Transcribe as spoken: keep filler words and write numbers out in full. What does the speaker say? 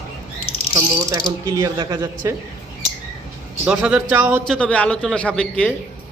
সম্ভবত এখন ক্লিয়ার দেখা যাচ্ছে। দশ হাজার চাওয়া হচ্ছে, তবে আলোচনা সাপেক্ষে।